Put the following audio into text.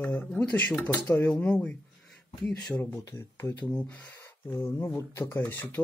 Вытащил, поставил новый, и все работает. Поэтому, ну, вот такая ситуация.